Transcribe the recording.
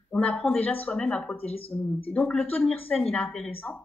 On apprend déjà soi-même à protéger son immunité. Donc le taux de myrcène, il est intéressant.